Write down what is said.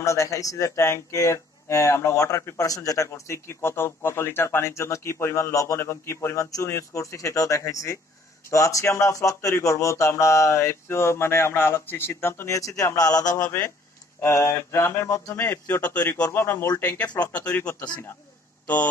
আমরা দেখাইছি যে ট্যাঙ্কের আমরা ওয়াটার প্রিপারেশন যেটা করছি, কি কত কত লিটার পানির জন্য কি পরিমাণ লবণ এবং কি পরিমাণ চুন ইউজ করছি সেটাও দেখাইছি। তো আজকে আমরা ফ্লক তৈরি করব। তো আমরা এফসিও মানে আমরা আলাদা সিদ্ধান্ত নিয়েছি যে আমরা আলাদাভাবে ড্রামের মাধ্যমে এফসিওটা তৈরি করব, আমরা মূল ট্যাঙ্কে ফ্লকটা তৈরি করতেছি না। তো।